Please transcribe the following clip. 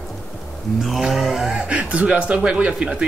No. Entonces jugabas todo el juego y al final te